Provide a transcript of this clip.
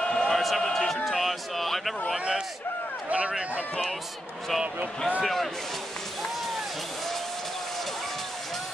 All right, time for the t-shirt toss. I've never won this. I never even come close, so we'll see how we go.